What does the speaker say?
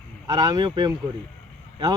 আর আমিও প্রেম করি। এখন।